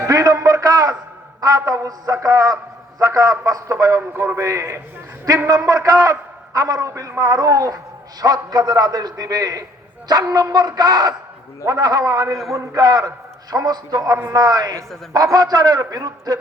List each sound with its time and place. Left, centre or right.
0.0 s a sound: right
1.4 s a man's voice: right
4.1 s a man's voice: right
4.4 s a man's voice: right
5.6 s a man's voice: right
7.2 s a man's voice: right
8.2 s a man's voice: right
10.1 s a man's voice: right
12.8 s a man's voice: right
15.8 s a man's voice: right